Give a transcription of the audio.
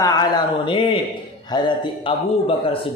ने हज़रत अबू बकर।